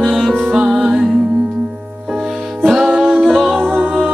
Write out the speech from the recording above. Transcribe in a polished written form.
Find that